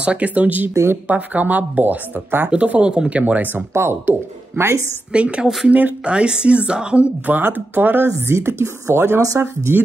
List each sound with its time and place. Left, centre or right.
0.0 s speech: centre
3.7 s speech: right
5.1 s a woman's voice: centre; by 9.2 s right
9.2 s speech: right